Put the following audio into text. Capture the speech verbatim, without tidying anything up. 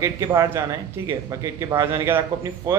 Bucket के बाहर जाना है, ठीक है। बकेट के बाहर जाने के बाद आपको अपनी फर्स्ट।